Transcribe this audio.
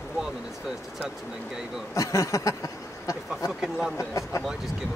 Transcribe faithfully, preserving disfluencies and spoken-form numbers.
One on his first attempt and then gave up. If I fucking land this, I might just give up.